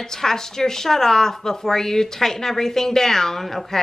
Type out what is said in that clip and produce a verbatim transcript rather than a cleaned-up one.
Test your shut off before you tighten everything down, okay?